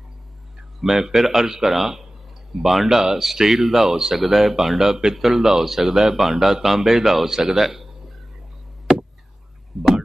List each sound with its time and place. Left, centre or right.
0.7 s speech: centre
7.2 s speech: centre
7.5 s speech: centre
9.7 s a sound: centre